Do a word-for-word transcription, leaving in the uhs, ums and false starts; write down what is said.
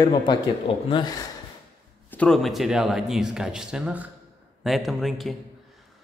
Термопакет окна. Стройматериалы одни из качественных на этом рынке.